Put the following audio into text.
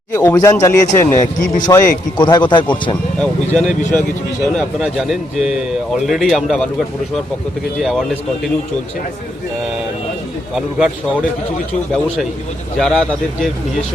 যে অভিযান চালিয়েছেন, কি বিষয়ে, কি কোথায় কোথায় করছেন? হ্যাঁ, অভিযানের বিষয়ে কিছু বিষয় নয়, আপনারা জানেন যে অলরেডি আমরা বালুরঘাট পৌরসভার পক্ষ থেকে যে অ্যাওয়ারনেস কন্টিনিউ চলছে, বালুরঘাট শহরের কিছু কিছু ব্যবসায়ী যারা তাদের যে নিজস্ব